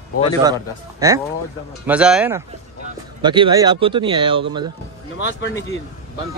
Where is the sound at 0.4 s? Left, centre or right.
Centre.